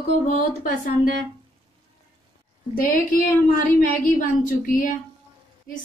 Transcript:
को बहुत पसंद है। देखिए हमारी मैगी बन चुकी है।